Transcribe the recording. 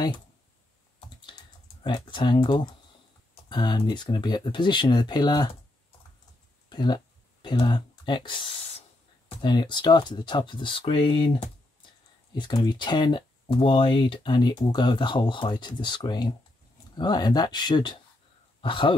Rectangle, and it's going to be at the position of the pillar, pillar, pillar, X. Then it'll start at the top of the screen. It's going to be 10 wide and it will go the whole height of the screen. All right, and that should, I hope,